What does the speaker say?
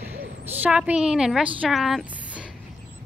Shopping and restaurants.